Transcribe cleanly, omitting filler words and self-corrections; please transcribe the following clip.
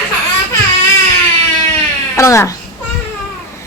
Ano nga?